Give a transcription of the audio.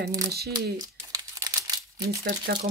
يعني ماشي بالنسبة للكاكاو.